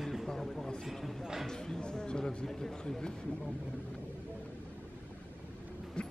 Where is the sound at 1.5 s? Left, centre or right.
Centre.